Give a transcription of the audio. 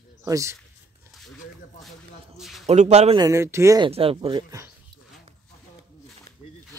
হয়েছে, ওটুক পারবেন না থুয়ে তারপরে।